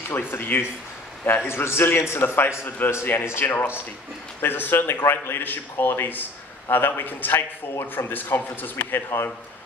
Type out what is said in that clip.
Particularly for the youth, his resilience in the face of adversity and his generosity. These are certainly great leadership qualities that we can take forward from this conference as we head home.